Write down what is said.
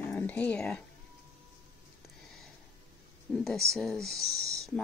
And here, this is my.